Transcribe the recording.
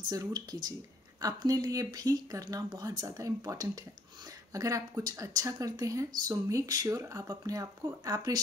ज़रूर कीजिए। अपने लिए भी करना बहुत ज़्यादा इम्पॉर्टेंट है। अगर आप कुछ अच्छा करते हैं so make sure आप अपने आप को।